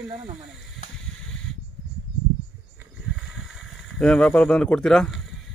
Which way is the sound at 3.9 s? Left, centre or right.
Centre.